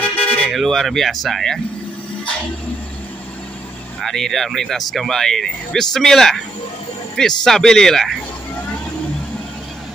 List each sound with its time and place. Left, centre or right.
0.0 s toot: centre
0.5 s speech: centre
4.0 s speech: centre